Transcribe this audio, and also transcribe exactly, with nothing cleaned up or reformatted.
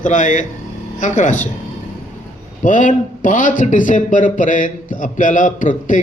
आहे अकराशे, पण पाच डिसेंबरपर्यंत आपल्याला प्रत्येक.